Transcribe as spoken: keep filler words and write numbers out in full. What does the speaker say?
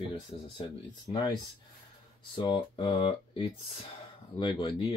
Figures, as I said, it's nice. So uh, it's Lego Idea.